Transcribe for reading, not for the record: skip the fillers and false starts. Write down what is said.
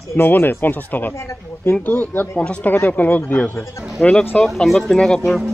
নবনে 50 টকাত, কিন্তু ইয়াত 50 টকাতে আপোনালোকক দি আছে। এইবিলাক চাওক, ঠাণ্ডাত পিন্ধা কাপোৰ।